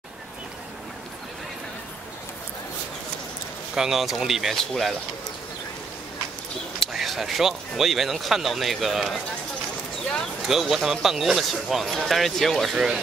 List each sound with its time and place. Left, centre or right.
3.7 s speech: centre
6.9 s speech: centre
10.4 s speech: centre
12.7 s speech: centre